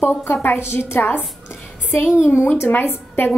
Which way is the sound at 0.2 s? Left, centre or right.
Left.